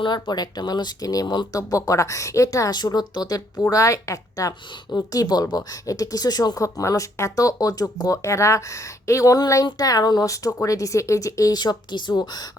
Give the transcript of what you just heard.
শোনার পর একটা মানুষকে নিয়ে মন্তব্য করা, এটা আসলে তোদের পুরাই একটা কি বলবো, এটা কিছু সংখ্যক মানুষ এত অযোগ্য, এরা এই অনলাইনটা আরও নষ্ট করে দিছে। এই যে এই সব কিছু।